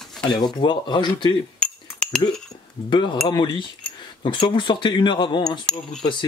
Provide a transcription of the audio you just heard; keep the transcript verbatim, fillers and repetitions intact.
Allez, on va pouvoir rajouter le beurre ramolli. Donc soit vous le sortez une heure avant, hein, soit vous le passez.